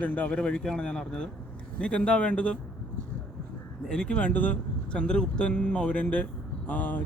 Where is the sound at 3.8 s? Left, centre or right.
Centre.